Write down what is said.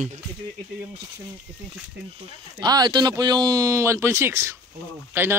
Ito yung 16, ito yung 16 to. Ah, ito na po yung 1.6. Oo. Kay.